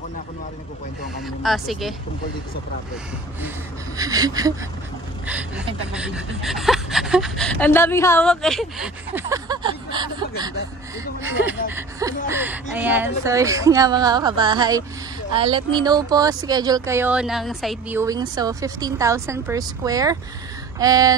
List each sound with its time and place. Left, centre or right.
1.4 s speech: centre
3.4 s speech: centre
5.9 s speech: centre
11.7 s speech: centre